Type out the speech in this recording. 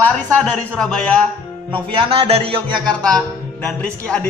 Larissa dari Surabaya, Noviana dari Yogyakarta, dan Rizky Adi